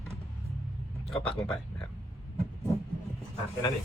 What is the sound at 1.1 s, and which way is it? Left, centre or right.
Speech, centre.